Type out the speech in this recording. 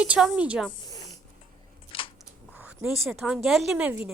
Çalmayacağım. Neyse tamam, geldim evine.